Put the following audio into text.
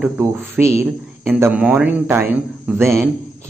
To feel in the morning time when.